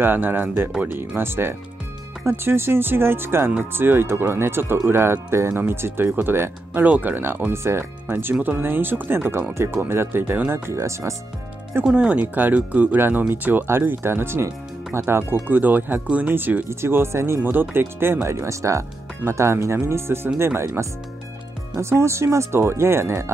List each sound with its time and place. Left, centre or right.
0.0 s speech: right
10.7 s speech: right
11.8 s speech: centre; by 23.3 s right